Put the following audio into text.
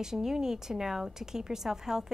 You need to know to keep yourself healthy.